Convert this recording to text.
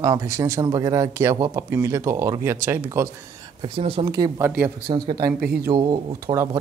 Vaccination वगैरह किया हुआ पपी मिले तो और भी अच्छा है, because vaccination के बाद या वैक्सीनेशन के टाइम पे ही जो थोड़ा बहुत।